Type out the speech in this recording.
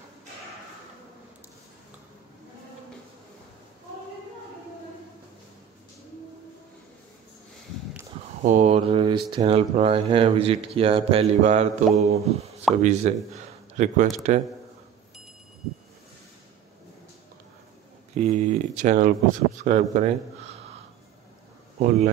और इस चैनल पर आए हैं, विजिट किया है पहली बार, तो सभी से रिक्वेस्ट है कि चैनल को सब्सक्राइब करें और लाइक।